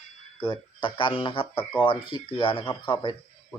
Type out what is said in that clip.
เกิดตะกันนะครับ ตะกอนขี้เกลือนะครับ เข้าไปอุด